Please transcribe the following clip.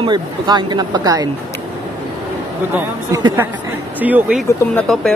Merv, kain ka ng pagkain. Gutom. Si Yuki, gutom na to pero